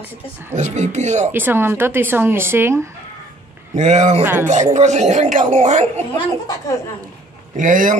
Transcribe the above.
Wis pipis kok. Iso ngentut, iso ngising. Ya, engko sing gak uman. Uman kok tak gawe nang. Lah ya.